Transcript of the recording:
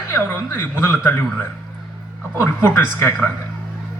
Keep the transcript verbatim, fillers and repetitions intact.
அவரை வந்து முதல்ல தள்ளி விடுறாரு. அப்போ ரிப்போர்ட்டர்ஸ் கேட்குறாங்க.